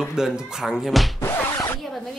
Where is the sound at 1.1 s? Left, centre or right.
Left.